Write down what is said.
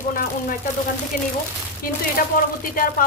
না, অন্য একটা দোকান থেকে নিব, কিন্তু এটা পরবর্তীতে আর পাওয়া।